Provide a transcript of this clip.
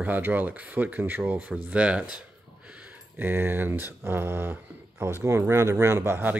Hydraulic foot control for that. And I was going round and round about how to